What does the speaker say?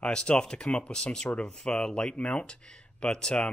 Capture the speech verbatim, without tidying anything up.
I still have to come up with some sort of uh, light mount, but um,